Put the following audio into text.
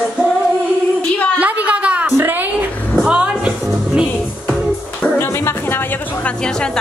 ¡Viva Lady Gaga! Rain on Me. No me imaginaba yo que sus canciones eran tan